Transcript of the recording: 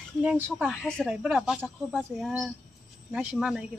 Leng soka hasrai bwra bachakho bachaya. Naisi ma nai.